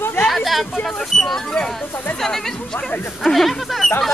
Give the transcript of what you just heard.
Adam, poď ma trošku.